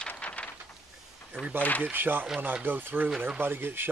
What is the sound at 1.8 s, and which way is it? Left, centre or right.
Speech, right.